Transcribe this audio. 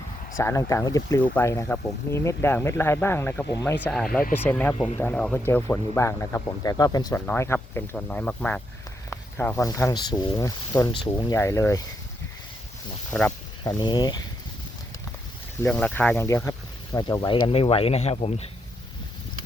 สารต่างๆก็จะปลิวไปนะครับผมมีเม็ดด่างเม็ดลายบ้างนะครับผมไม่สะอาด100%นะครับผมตอนออกก็เจอฝนอยู่บ้างนะครับผมแต่ก็เป็นส่วนน้อยครับเป็นส่วนน้อยมากๆข้าวค่อนข้างสูงต้นสูงใหญ่เลย นะครับอันนี้ เรื่องราคาอย่างเดียวครับว่าจะไหวกันไม่ไหวนะครับผม